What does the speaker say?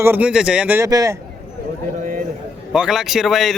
గుర్తు నుంచి వచ్చాయి. ఎంత చెప్పేవే? 1,25,000.